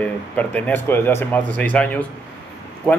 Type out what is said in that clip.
Pertenezco desde hace más de 6 años.